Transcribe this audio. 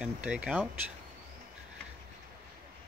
Can take out.